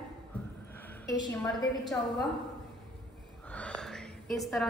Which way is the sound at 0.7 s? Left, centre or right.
Centre.